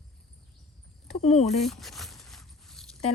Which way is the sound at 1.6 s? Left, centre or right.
Centre.